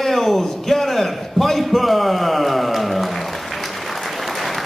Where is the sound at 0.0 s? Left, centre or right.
Centre.